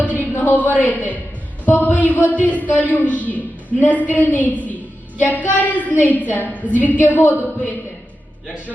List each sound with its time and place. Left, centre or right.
0.2 s a sound: left
0.6 s a woman's voice: left
2.1 s speech: right
2.4 s a woman's voice: left